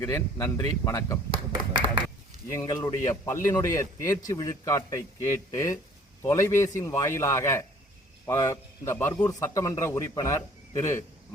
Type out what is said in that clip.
நன்றி, வணக்கம். எங்களுடைய பள்ளியினுடைய தேர்ச்சி விழுக்காட்டை கேட்டு தொலைபேசியின் வாயிலாக இந்த பர்கூர் சட்டமன்ற உறுப்பினர் திரு.